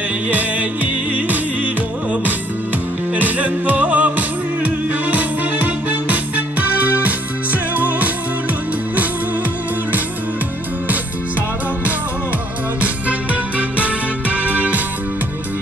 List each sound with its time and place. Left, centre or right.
0.3 s music: right
3.2 s music: right
12.8 s music: right